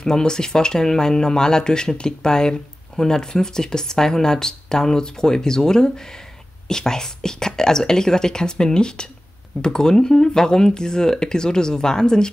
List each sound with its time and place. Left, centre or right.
0.0 s speech: left